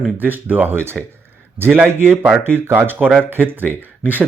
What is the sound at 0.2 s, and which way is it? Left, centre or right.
Speech, right.